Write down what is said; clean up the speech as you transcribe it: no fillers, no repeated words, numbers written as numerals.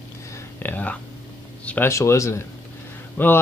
Yeah, special, isn't it? Well,